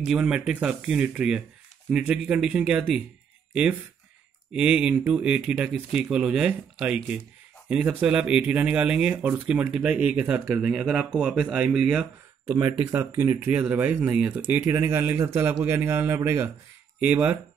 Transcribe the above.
Given matrix आपकी unitary है। Unitary की कंडीशन क्या थी, if A into A theta किसके इक्वल हो जाए, आई के। यानी सबसे पहले आप ए थीटा निकालेंगे और उसकी मल्टीप्लाई ए के साथ कर देंगे। अगर आपको वापस आई मिल गया तो मैट्रिक्स आपकी यूनिटरी है, अदरवाइज नहीं है। तो ए थीटा निकालने के लिए सबसे पहले आपको क्या निकालना पड़ेगा, ए बार।